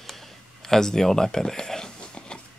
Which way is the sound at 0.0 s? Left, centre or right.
Centre.